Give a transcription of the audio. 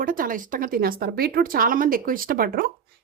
కూడా చాలా ఇష్టంగా తినేస్తారు. బీట్రూట్ చాలామంది ఎక్కువ ఇష్టపడరు.